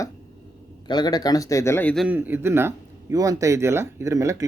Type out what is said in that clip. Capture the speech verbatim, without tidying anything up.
ಕೆಳಗಡೆ ಕಾಣಿಸ್ತಾ ಇದೆಯಲ್ಲ, ಇದನ್ನು ಇದನ್ನು ಯು ಅಂತ ಇದೆಯಲ್ಲ, ಇದ್ರ ಮೇಲೆ ಕ್ಲಿಕ್.